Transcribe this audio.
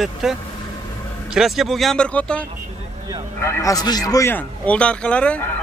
Краска bo'lgan bir qator. Asbest bo'lgan. Oldi orqalari.